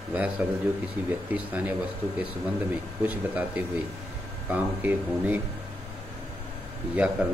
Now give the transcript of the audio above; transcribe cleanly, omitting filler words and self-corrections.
वह शब्द जो किसी व्यक्ति, स्थान या वस्तु के संबंध में कुछ बताते हुए काम के होने या करने।